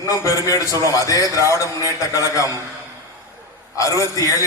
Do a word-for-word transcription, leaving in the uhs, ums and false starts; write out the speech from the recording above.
இன்னும் பெருமையோடு சொல்லுவோம், அதே திராவிட முன்னேற்ற கழகம் அறுபத்தி ஏழு.